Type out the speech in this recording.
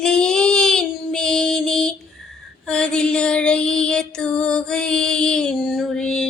மேனி அதில் அழகிய தோகை என்.